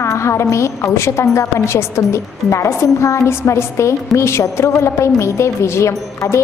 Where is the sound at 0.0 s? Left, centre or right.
Left.